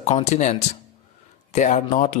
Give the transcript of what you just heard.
Continent. They are not.